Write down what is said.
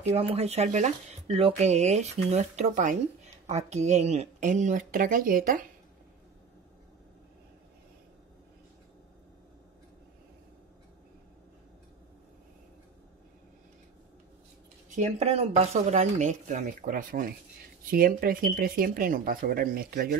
Aquí vamos a echar, ¿verdad?, lo que es nuestro pie aquí en nuestra galleta. Siempre nos va a sobrar mezcla, mis corazones. Siempre, siempre, siempre nos va a sobrar mezcla. Yo